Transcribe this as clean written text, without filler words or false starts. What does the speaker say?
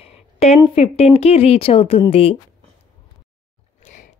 10:15కి reach అవుతుంది.